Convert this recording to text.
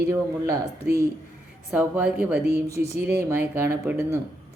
ശരീരവുമുള്ള സ്ത്രീ സൗഭാഗ്യവതിയും സുശീലയുമായി കാണപ്പെടുന്നു.